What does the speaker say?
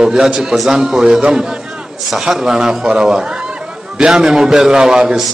بیا چې په ځان پوهېدم، سحر رڼا خوره وه. بیا مې موبایل راواخیست.